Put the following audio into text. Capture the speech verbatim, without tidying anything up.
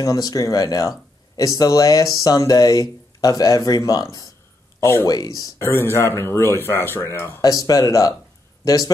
On the screen right now. It's the last Sunday of every month. Always. Everything's happening really fast right now. I sped it up. There's